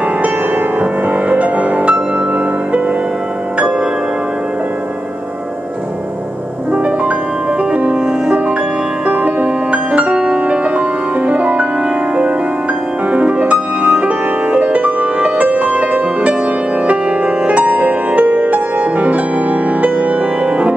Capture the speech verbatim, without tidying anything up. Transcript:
(no speech)